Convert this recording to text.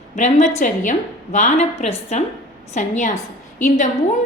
பிரம்மச்சரியம், வானப்பிரஸ்தம், சந்நியாசம். இந்த 3